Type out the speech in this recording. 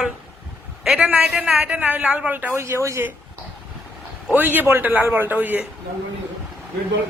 এটা না, এটা না, এটা না, ওই লাল বলটা, ওই যে, ওই যে, ওই যে বলটা, লাল বলটা, ওই যে। Red ball.